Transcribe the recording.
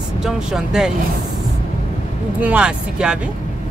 Junction there is Ugwu Nwasike, abi?